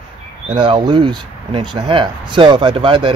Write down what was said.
And I'll lose an inch and a half. So if I divide that